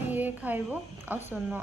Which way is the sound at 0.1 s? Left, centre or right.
Centre.